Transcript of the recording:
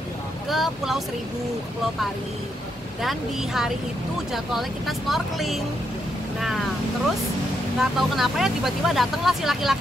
Ke Pulau Seribu, ke Pulau Pari. Dan di hari itu jadwalnya kita snorkeling. Nah, terus nggak tahu kenapa ya tiba-tiba datanglah si laki-laki.